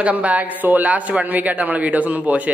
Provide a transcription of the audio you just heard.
Welcome back. So last one week ആയിട്ട് നമ്മൾ videos ഒന്നും പോസ്റ്റ്.